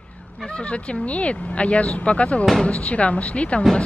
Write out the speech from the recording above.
У нас уже темнеет, а я же показывала позавчера. Мы шли, там у нас